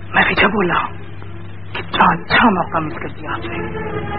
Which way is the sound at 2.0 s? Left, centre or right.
Centre.